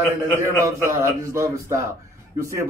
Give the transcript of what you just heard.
and his earmuffs on. I just love his style. You'll see a